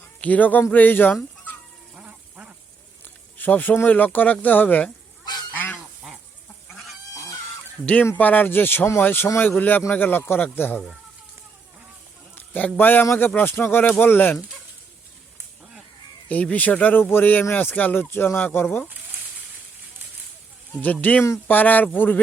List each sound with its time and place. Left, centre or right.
0.2 s speech: left
2.0 s quack: centre
3.3 s speech: left
5.5 s goose: left
6.7 s goose: centre
7.1 s fowl: left
8.1 s speech: left
12.7 s speech: left
16.3 s speech: left
20.7 s speech: left